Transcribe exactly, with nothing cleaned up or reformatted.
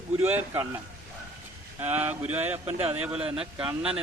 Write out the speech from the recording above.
ഗുരുവായൂർ കണ്ണൻ, ആ, ഗുരുവായൂരപ്പന്റെ അതേപോലെ തന്നെ കണ്ണൻ.